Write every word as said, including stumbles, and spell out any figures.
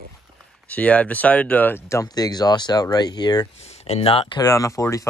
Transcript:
So yeah, I've decided to dump the exhaust out right here and not cut it on a forty-five.